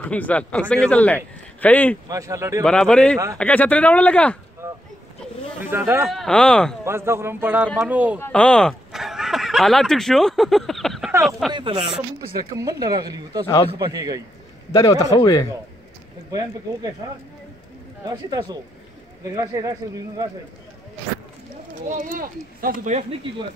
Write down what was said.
سلام، څنګه چل دی؟ ښه ماشاءالله، ډېر برابر یې؟ اګه چترې راوړه لګه. زاده. ها. بس دا خو هم پړار مانو. ها، حالات ټیک شو. خولې ته لاړه. موږ پسې کوم من نه راغلي یو، تاسو ولې خفه کېږئ؟ دا دې ورته ښه ووایې. لږ بیان پکې وکړئ. ښه راشئ تاسو، لږ راشئ، راشئ وروڼو، راشئ. تاسو به یخ نه کېږي.